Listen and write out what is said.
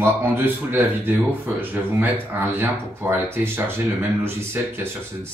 Moi, en dessous de la vidéo, je vais vous mettre un lien pour pouvoir aller télécharger le même logiciel qu'il y a sur cette